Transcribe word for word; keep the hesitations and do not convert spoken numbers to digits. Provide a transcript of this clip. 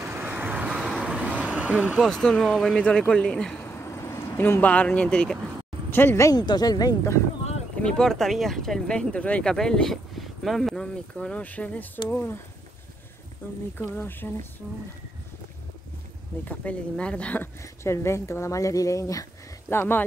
In un posto nuovo in mezzo alle colline. In un bar, niente di che. C'è il vento, c'è il vento che mi porta via, c'è il vento, c'è i capelli. Mamma, non mi conosce nessuno. Non mi conosce nessuno. Dei capelli di merda. C'è il vento con la maglia di legna. La maglia.